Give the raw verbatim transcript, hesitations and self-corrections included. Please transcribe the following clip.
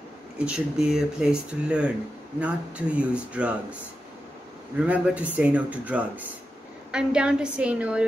It should be a place to learn, not to use drugs. Remember to say no to drugs. I'm down to say no.